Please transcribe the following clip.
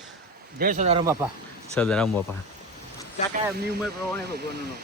જય સદારામ બાપા. સદારામ બાપા. કાકા, એમની ઉંમર પ્રમાણે ભગવાનનું.